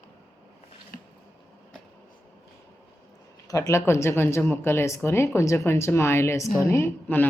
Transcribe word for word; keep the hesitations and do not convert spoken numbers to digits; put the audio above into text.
అట్లా కొంచెం కొంచెం ముక్కలు వేసుకొని, కొంచెం కొంచెం ఆయిల్ వేసుకొని మనం.